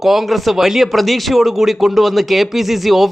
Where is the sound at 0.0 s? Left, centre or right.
Centre.